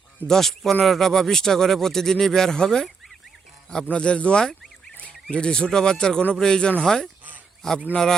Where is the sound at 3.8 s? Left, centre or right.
Centre.